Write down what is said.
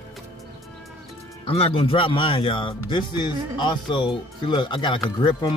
I'm not gonna drop mine, y'all. This is also, see, look, I got like a grip on.